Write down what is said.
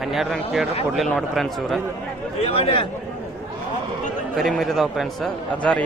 12ರಂಗೆ ಕೇಳ್ರೆ ಕೊಡ್ಲಿಲ್ಲ ನೋಡಿ ಫ್ರೆಂಡ್ಸ್ ಇವ್ರ. ಕರಿ ಮರಿದಾವ ಫ್ರೆಂಡ್ಸ್. ಅಜ್ಜಾರ.